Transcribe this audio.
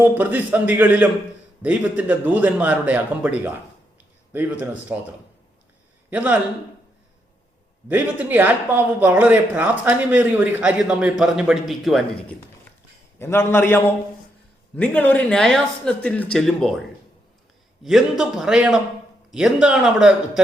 പ്രതിസന്ധികളിലും ദൈവത്തിന്റെ ദൂതന്മാരുടെ അകമ്പടി കാണും. ദൈവത്തിന് സ്തോത്രം. എന്നാൽ ദൈവത്തിന്റെ ആത്മാവ് വളരെ പ്രാധാന്യമേറിയ ഒരു കാര്യം നമ്മെ പറഞ്ഞു പഠിപ്പിക്കുവാനിരിക്കുന്നു. എന്താണെന്നറിയാമോ? നിങ്ങളൊരു ന്യായാസനത്തിൽ ചെല്ലുമ്പോൾ എന്ത് പറയണം, എന്താണ് അവിടെ?